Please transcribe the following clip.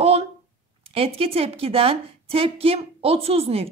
10 etki tepkiden tepkim 30 Newton.